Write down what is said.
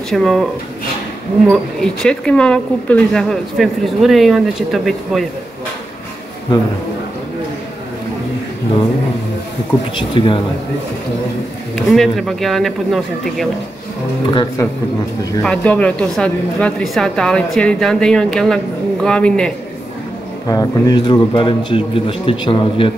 Ćemo i četke malo kupili za sve frizure i onda će to biti bolje. Dobro. Dobro, kupit ću ti gela. Ne treba gela, ne podnosim ti gel. Pa kak sad podnosiš gel? Pa dobro, to sad 2-3 sata, ali cijeli dan da imam gel na glavi ne. Pa ako niš drugo, barem ćeš biti zaštićena od vjetra.